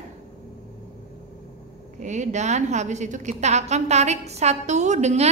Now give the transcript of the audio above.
Oke, dan habis itu kita akan tarik satu dengan